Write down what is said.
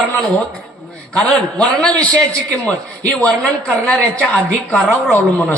वर्णन होत, कारण वर्णविषयाची किंमत ही वर्णन करणाऱ्याच्या अधिकारावर अवलंबून.